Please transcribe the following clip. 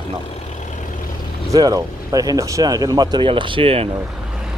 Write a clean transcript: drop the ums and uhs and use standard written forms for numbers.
هنا zéro، طايحين خشان، غير ال matériel خشين.